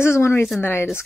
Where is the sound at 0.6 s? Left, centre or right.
Left.